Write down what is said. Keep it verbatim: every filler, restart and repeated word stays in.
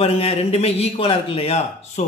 பாருங்க, ரெண்டுமே ஈக்குவலாக இருக்கு இல்லையா? ஸோ.